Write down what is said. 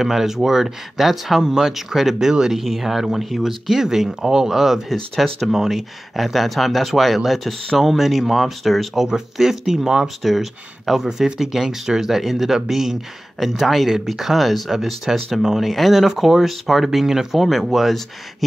Him at his word. That's how much credibility he had when he was giving all of his testimony at that time. That's why it led to so many mobsters, over 50 mobsters, over 50 gangsters that ended up being indicted because of his testimony. And then, of course, part of being an informant was he